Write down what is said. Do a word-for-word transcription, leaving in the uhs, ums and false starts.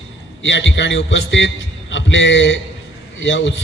या ठिकाणी उपस्थित आपले या उत्सव.